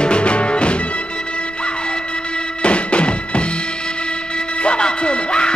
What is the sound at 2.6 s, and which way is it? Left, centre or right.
Music, left.